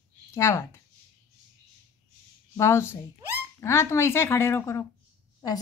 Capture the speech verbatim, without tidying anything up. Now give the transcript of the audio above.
क्या बात है, बहुत सही। हाँ, तुम ऐसे खड़े रहो करो।